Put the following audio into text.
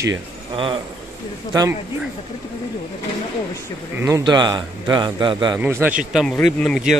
А там... Закрытый павильон, это на овощи были. Ну да. Ну, значит, там в рыбном, где